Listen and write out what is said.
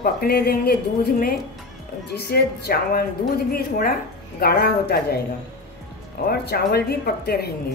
पकने देंगे दूध में, जिससे चावल दूध भी थोड़ा गाढ़ा होता जाएगा और चावल भी पकते रहेंगे।